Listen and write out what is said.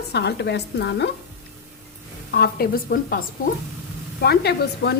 Salt వేస్తున్నాను, half table spoon పసుపు, 1 table spoon.